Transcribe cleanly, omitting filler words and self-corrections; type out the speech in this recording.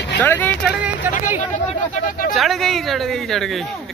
चढ़ गई चढ़ गई चढ़ गई चढ़ गई चढ़ गई चढ़ गई।